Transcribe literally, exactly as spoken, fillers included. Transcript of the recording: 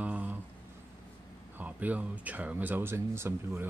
嚇，比較長嘅手繩，甚至乎你。